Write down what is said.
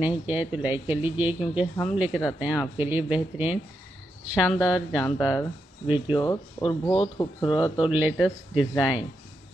नहीं किया है तो लाइक कर लीजिए, क्योंकि हम लेकर आते हैं आपके लिए बेहतरीन शानदार जानदार वीडियोस और बहुत खूबसूरत और लेटेस्ट डिज़ाइन।